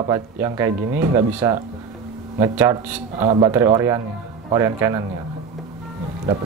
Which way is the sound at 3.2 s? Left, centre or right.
Right.